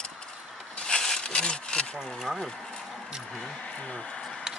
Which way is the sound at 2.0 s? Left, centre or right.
Centre.